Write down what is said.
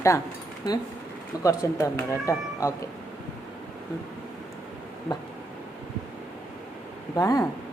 കേട്ടാ. കുറച്ച് തുറന്നു കേട്ടോ. ഓക്കെ, ബാ ബാ.